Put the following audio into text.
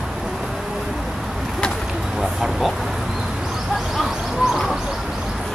뭐야, 바로 넣어?